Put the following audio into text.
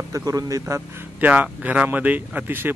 करून देतात. त्या घरामध्ये अतिशय.